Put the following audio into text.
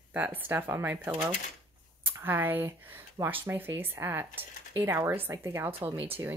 That stuff on my pillow. I washed my face at 8 hours like the gal told me to. And